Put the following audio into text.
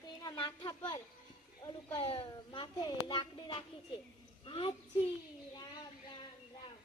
તો એના માથા પર ઓલું માથે લાકડી રાખી છે. હાછી રામ રામ રામ.